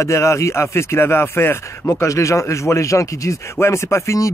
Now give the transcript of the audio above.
Hari a fait ce qu'il avait à faire. Moi, quand je vois les gens qui disent ouais, mais c'est pas fini.